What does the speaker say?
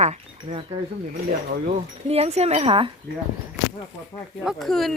แม่ไก่ซุ่มนี่มันเลี้ยงเอาอยู่ เลี้ยงใช่ไหมคะ เลี้ยงผ้าขวดผ้าเกี้ย เมื่อคืน